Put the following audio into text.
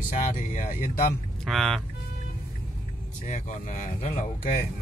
Xa thì yên tâm. Xe còn rất là ok.